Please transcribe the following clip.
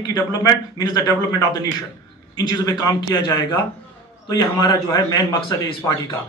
की development means the development of the nation, इन चीज़ों पे काम किया जाएगा। तो ये हमारा जो है मेन मकसद है इस पार्टी का।